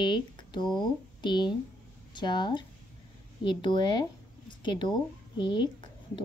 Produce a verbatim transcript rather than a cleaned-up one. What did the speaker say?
एक दो तीन चार, ये दो है, इसके दो, एक दो।